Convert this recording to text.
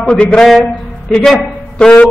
आपको दिख रहा है, ठीक है। तो।